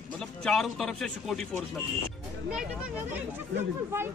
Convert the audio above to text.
मतलब चारों तरफ से सिक्योरिटी फोर्स लगी है।